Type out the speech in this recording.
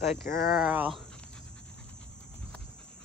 Good girl.